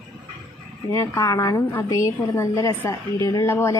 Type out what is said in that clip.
പിന്നെ കാണാനും അതേപോലെ നല്ല രസമാണ്, വീഡിയോയിലുള്ള പോലെ.